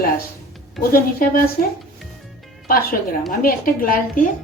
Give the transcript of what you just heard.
Glass ওজন হিসাবে আছে 500 গ্রাম। আমি একটা গ্লাস দিয়ে।